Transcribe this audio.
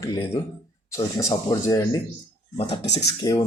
లేదు. సో ఇట్లా సపోర్ట్ చేయండి. మా 36K.